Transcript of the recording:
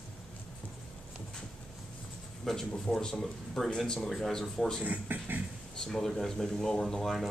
You mentioned before, bringing in some of the guys are forcing some other guys maybe lower in the lineup.